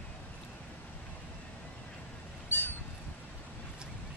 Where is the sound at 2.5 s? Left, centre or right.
Left.